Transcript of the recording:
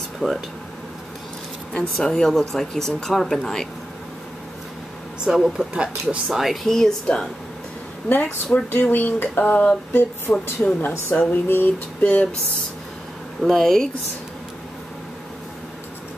Put. And so he'll look like he's in carbonite. So we'll put that to the side. He is done. Next, we're doing Bib Fortuna. So we need Bib's legs.